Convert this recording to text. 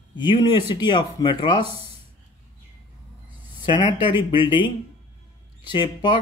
University of Madras, Sanitary Building, Chepauk.